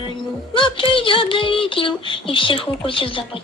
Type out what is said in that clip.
Лапы ядовитів и всех укусит за.